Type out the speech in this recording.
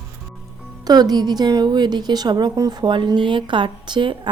তো দিদি জামাইবাবু এদিকে সব রকম ফল নিয়ে কাটছে।